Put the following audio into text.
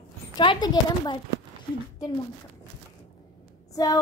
Tried to get him, but he didn't want to come. So.